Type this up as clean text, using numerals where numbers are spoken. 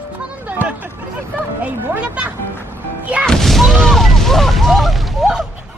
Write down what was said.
에이, 모르겠다. 야!